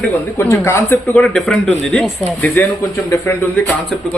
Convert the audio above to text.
ఉంది. కొంచెం కాన్సెప్ట్ కూడా డిఫరెంట్ ఉంది ఇది. Yes, sir. Design కొంచెం డిఫరెంట్ ఉంది, కాన్సెప్ట్.